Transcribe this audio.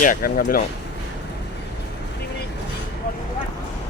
แยกกันครับพี่น้อง